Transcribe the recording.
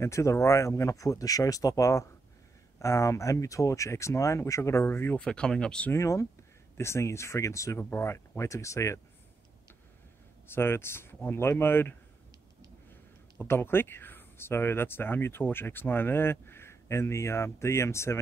And to the right, I'm going to put the Showstopper Amutorch X9, which I've got a review of it coming up soon on. This thing is friggin' super bright. Wait till you see it. So it's on low mode. I'll double click. So that's the Amutorch X9 there, and the DM7